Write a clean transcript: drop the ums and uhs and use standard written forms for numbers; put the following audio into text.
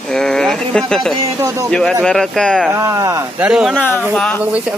Ya, terima kasih itu tuh. Jumat Barokah. Nah, dari mana, Pak? Abang becak.